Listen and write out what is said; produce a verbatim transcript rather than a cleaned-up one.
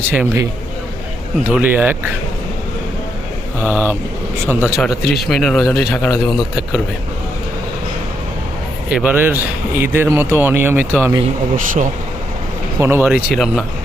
MV ধুলি এক, সন্ধ্যা ছয়টা তিরিশ মিনিটে নৌযানটি ঢাকা নদী বন্দর ত্যাগ করবে। এবারের ঈদের মতো অনিয়মিত আমি অবশ্য কোনোবারই ছিলাম না।